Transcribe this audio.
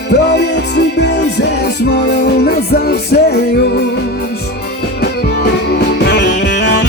Powiedz, czy będziesz moją na zawsze już.